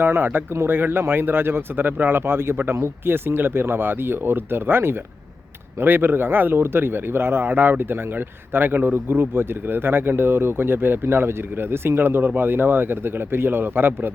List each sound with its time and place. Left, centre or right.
0.0 s speech: right